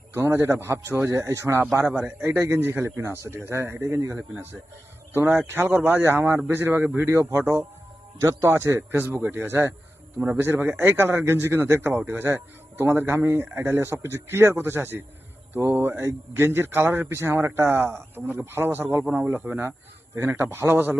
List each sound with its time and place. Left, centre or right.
0.1 s a man's voice: right
5.5 s a man's voice: right
8.2 s speech: right
8.4 s a man's voice: right
20.1 s a man's voice: right